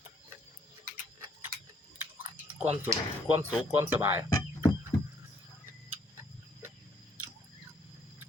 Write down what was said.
ความสุข ความสุข ความสบาย